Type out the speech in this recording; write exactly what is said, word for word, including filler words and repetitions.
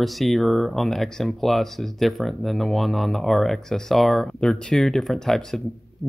Receiver on the X M Plus is different than the one on the R X S R. There are two different types of